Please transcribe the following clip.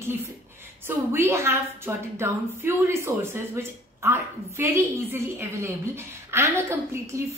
Free. So we have jotted down few resources which are very easily available and are completely